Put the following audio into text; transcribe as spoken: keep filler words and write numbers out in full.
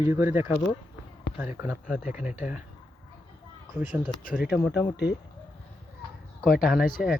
Video করে দেখাবো। আর এখন আপনারা দেখেন, এটা খুবই সুন্দর ছুরিটা। মোটামুটি কয়টা হানাইছে? এক।